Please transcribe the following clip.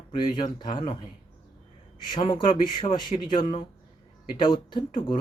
প্রয়োজন তা নহে, সমগ্র বিশ্ববাসীর জন্য এটা অত্যন্ত।